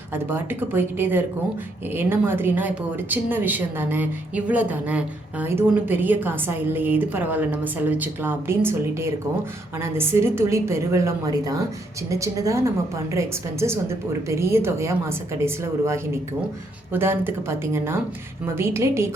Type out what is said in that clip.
அது பாட்டுக்கு போய்க்கிட்டே தான் இருக்கும். என்ன மாதிரினா, இப்போ ஒரு சின்ன விஷயம் தானே, இவ்வளோ தானே, இது ஒன்றும் பெரிய காசாக இல்லையே, இது பரவாயில்ல நம்ம செலவச்சுக்கலாம் அப்படின்னு சொல்லிகிட்டே இருக்கோம். ஆனால் அந்த சிறு துளி பெருவெள்ளம் மாதிரி தான் சின்ன சின்னதாக நம்ம பண்ணுற எக்ஸ்பென்சஸ் வந்து ஒரு பெரிய தொகையாக மாத கடைசியில் உருவாகி நிற்கும். உதாரணத்துக்கு பார்த்திங்கன்னா, நம்ம வீட்டிலே டீ.